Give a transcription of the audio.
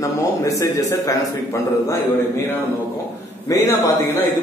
நம்ம மெசேஜஸை டிரான்ஸ்மிட் பண்றது தான் இதோட மெயினான நோக்கம். மெயினா பாத்தீங்கன்னா இது.